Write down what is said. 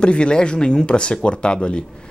Privilégio nenhum para ser cortado ali.